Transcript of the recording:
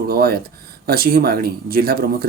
सोडवाव्यात, अशीही मागणी जिल्हाप्रमुख.